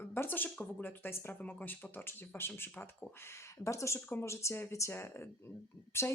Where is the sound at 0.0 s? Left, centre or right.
Left.